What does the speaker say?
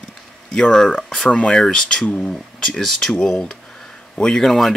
your firmware is too old. What you're going to want to